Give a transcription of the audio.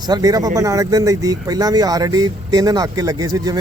سر، ڈیرا بابا نانک دے نزدیک پہلاں وی آلریڈی تن ناکے لگے سی، جیویں۔